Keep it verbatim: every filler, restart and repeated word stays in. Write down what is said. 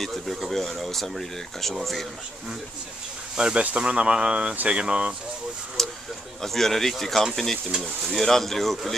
Lite brukar vi göra och sen blir det kanske någon film. Mm. Vad är det bästa med den här segern då? Att vi gör en riktig kamp i nittio minuter. Vi ger aldrig upp. Vi